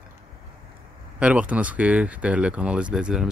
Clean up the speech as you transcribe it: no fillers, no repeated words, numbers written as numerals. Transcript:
Hər vaxtınız xeyir, dəyərli kanal izləyicilərimiz.